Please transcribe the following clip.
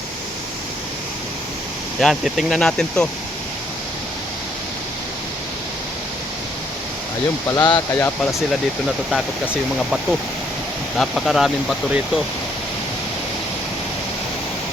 Yan, titingnan natin to. Ayun pala, kaya pala sila dito natatakot kasi yung mga bato. Napakaraming bato rito.